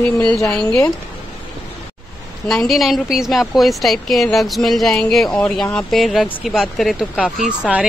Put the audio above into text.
भी मिल जाएंगे। 99 रुपीज़ में आपको इस टाइप के रग्स मिल जाएंगे। और यहाँ पे रग्स की बात करें तो काफ़ी सारे।